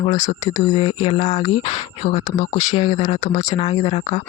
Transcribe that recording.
ಸುತ್ತಿದ್ದು ಇದೆ ಎಲ್ಲ ಆಗಿ ಇವಾಗ ತುಂಬ ಖುಷಿಯಾಗಿದ್ದಾರೆ, ತುಂಬ ಚೆನ್ನಾಗಿದ್ದಾರೆ ಅಕ್ಕ.